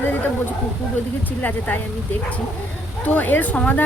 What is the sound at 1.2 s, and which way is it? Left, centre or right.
Speech, left.